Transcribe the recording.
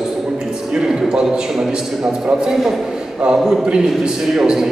Усугубится, и рынки упадут еще на 10-15%, будут приняты серьезные.